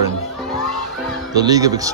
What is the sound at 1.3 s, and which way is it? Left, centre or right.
Speech, centre.